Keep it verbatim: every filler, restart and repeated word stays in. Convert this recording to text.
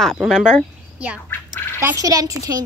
Remember? Yeah. That should entertain.